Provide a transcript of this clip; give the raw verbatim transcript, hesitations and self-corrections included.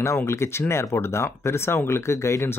உங்களுக்கு சின்ன ஏர்போர்ட் தான், பெருசாக உங்களுக்கு கைடன்ஸ்.